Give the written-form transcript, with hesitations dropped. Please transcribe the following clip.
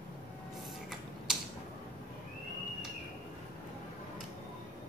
(no speech)